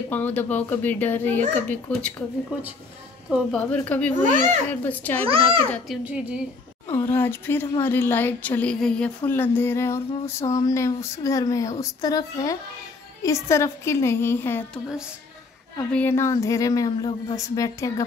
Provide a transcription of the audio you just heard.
पाँव दबाओ, कभी डर रही है, कभी कुछ कभी कुछ। तो बाबर का भी वही है। खैर बस चाय बना के जाती हूँ। जी जी। और आज फिर हमारी लाइट चली गई है, फुल अंधेरा है और वो सामने उस घर में है, उस तरफ है, इस तरफ की नहीं है। तो बस अभी ये ना अंधेरे में हम लोग बस बैठे।